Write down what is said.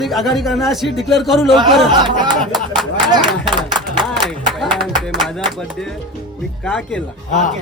आघाडी करणार, seat declare करू लवकरच. नाही, पहिला ते माझा बर्थडे मी का केला?